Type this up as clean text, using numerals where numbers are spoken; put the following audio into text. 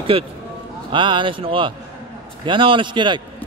Kut. Ha, ana shuni ol. Yana olish kerak.